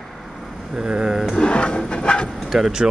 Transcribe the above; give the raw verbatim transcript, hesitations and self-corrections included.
Uh, got to drill.